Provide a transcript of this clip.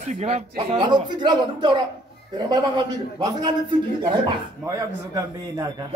Vanotsigira zvandiri kutaura, rambai makamira. Vasinganditsigiri, garai pasi. Mauya kuzokambenaka.